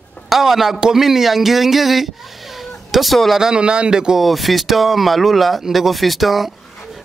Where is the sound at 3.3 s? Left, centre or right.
Centre.